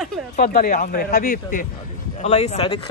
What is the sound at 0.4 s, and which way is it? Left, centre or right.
Speech, left.